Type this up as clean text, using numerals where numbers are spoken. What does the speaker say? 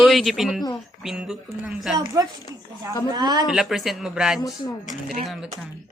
Uy, pindot ko lang sa. Kamot mo. Pila percent mo, Brad? Kamot mo. Diri nga butang.